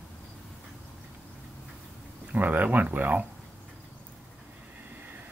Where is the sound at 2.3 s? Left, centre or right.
Right.